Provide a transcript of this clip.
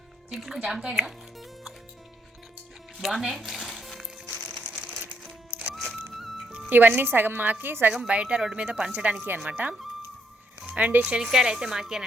తింటున్న జామకాయలు బాగున్నాయి. ఇవన్నీ సగం మాకి, సగం బయట రోడ్డు మీద పంచడానికి అనమాట. అండ్ ఈ శనక్కాయలు అయితే మాకేనండి.